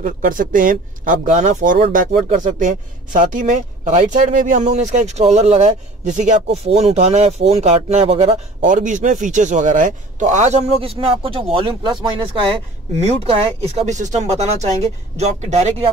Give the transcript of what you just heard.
कर सकते हैं, आप गाना फॉरवर्ड बैकवर्ड कर सकते हैं। साथ ही में राइट साइड में भी हम लोग ने इसका एक स्क्रॉलर लगाया है, जैसे कि आपको फोन उठाना है, फोन काटना है वगैरह, और भी इसमें फीचर्स वगैरह है। तो आज हम लोग इसमें आपको जो volume plus minus का है, म्यूट का है, इसका भी सिस्टम बताना चाहेंगे, जो आपके डायरेक्टली।